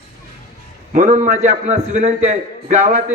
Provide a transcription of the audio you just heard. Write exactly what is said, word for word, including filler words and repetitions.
म्हणून माझी आपणास विनंती आहे, गावातील.